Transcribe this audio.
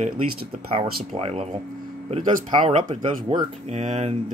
At least at the power supply level. But it does power up, it does work, and